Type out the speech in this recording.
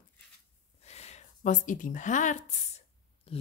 Was in deinem Herz